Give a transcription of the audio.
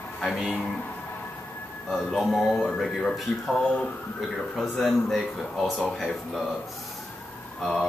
I mean, a normal, a regular people, regular person, they could also have the